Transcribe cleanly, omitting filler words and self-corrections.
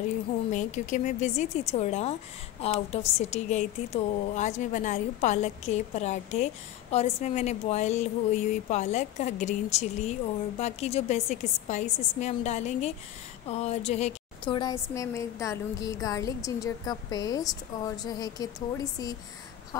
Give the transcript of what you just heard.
रही हूँ मैं, क्योंकि मैं बिज़ी थी थोड़ा, out of city गई थी। तो आज मैं बना रही हूँ पालक के पराठे और इसमें मैंने बॉयल हुई हुई पालक, ग्रीन चिली और बाकी जो बेसिक स्पाइस इसमें हम डालेंगे। और जो है थोड़ा इसमें मैं डालूँगी गार्लिक जिंजर का पेस्ट और जो है कि थोड़ी सी।